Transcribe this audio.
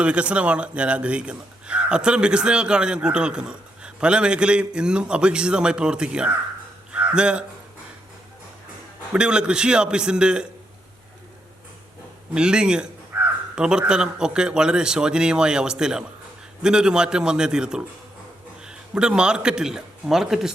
വികസനമാണ് ഞാൻ ആഗ്രഹിക്കുന്നത്. അത്തരം വികസനങ്ങൾക്കാണ് ഞാൻ കൂട്ടുനിൽക്കുന്നത്. പല മേഖലയും ഇന്നും അപേക്ഷിതമായി പ്രവർത്തിക്കുകയാണ്. ഇന്ന് ഇവിടെയുള്ള കൃഷി ഓഫീസിന്റെ ബിൽഡിങ് പ്രവർത്തനം ഒക്കെ വളരെ ശോചനീയമായ അവസ്ഥയിലാണ്. ഇതിനൊരു മാറ്റം വന്നേ തീരത്തുള്ളൂ. ഇവിടെ മാർക്കറ്റില്ല. മാർക്കറ്റ്.